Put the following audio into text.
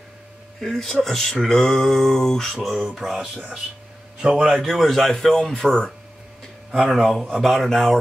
It's a slow, slow process. So what I do is I film for, I don't know, about an hour.